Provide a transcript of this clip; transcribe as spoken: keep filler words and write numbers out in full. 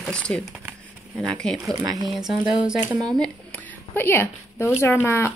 Too. And I can't put my hands on those at the moment. But yeah, those are my